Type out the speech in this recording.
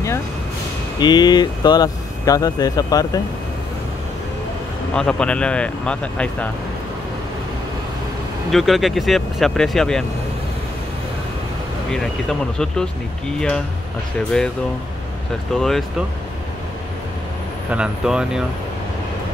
Y todas las casas de esa parte. Vamos a ponerle más, ahí está. Yo creo que aquí se aprecia bien. Miren, aquí estamos nosotros, Niquía, Acevedo, o sea, es todo esto. San Antonio.